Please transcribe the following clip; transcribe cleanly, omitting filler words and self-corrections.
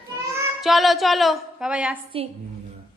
চলো চলো বাবাই, আসছি।